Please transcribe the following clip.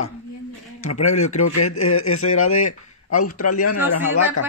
Pero yo creo que ese era de australiana, era esa vaca.